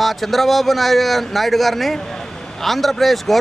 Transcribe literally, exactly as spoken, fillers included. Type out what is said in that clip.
చంద్రబాబు నాయుడు నాయుడు గారిని ఆంధ్రప్రదేశ్.